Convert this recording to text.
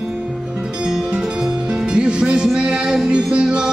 New friends made, new friends lost.